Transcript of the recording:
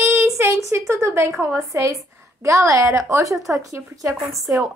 Gente, tudo bem com vocês? Galera, hoje eu tô aqui porque aconteceu